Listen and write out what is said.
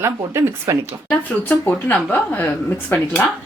எல்லாம் போட்டு மிக்ஸ் பண்ணிக்கலாம். எல்லா ஃப்ரூட்ஸும் போட்டு நம்ம மிக்ஸ் பண்ணிக்கலாம்.